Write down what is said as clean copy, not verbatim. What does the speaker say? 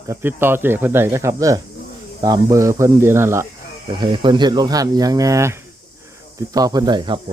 ก็ติดต่อเจเพิ่นได้นะครับเด้อ ตามเบอร์เพิ่นเดียวนั่นล่ะ อยากให้เพิ่นเฮ็ดโรงทานอีหยังแหน่ ติดต่อเพิ่นได้ครับผม